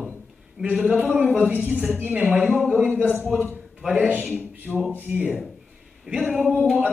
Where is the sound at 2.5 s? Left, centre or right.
Centre.